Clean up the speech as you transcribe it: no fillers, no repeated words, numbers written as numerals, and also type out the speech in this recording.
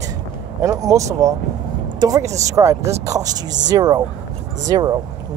And most of all, don't forget to subscribe. It doesn't cost you zero, zero.